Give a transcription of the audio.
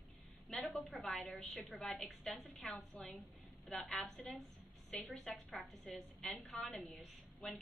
Medical providers should provide extensive counseling about abstinence, safer sex practices, and condom use when